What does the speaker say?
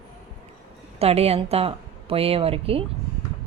తడి అంతా పోయే వరకు.